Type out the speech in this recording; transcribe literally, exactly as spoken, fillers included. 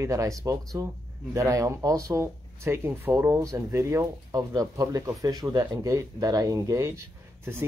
That I spoke to, that I am also taking photos and video of the public official that engage that I engage to see.